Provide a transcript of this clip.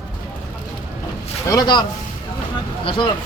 এগুলো কার? হ্যাঁ, শোনেন।